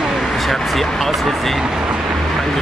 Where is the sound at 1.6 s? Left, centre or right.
Centre.